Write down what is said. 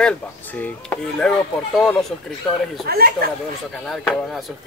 Selva. Sí. Y luego por todos los suscriptores y suscriptoras de nuestro canal que van a suscribir.